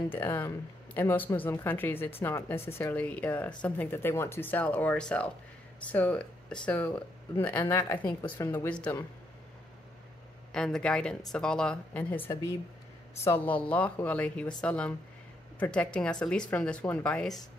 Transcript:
And in most Muslim countries, it's not necessarily something that they want to sell or sell. So, and that I think was from the wisdom and the guidance of Allah and His Habib, sallallahu alaihi wasallam, protecting us at least from this one vice.